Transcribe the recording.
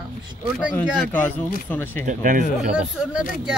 Oradan geldi. Önce gazi olup sonra şehit oldu. Ondan Deniz piyadesi. sonra da.